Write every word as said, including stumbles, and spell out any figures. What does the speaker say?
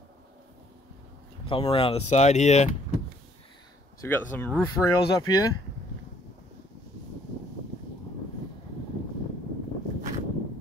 Come around the side here. So we got some roof rails up here.